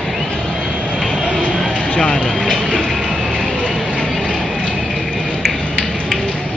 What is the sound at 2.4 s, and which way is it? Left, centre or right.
Speech, centre.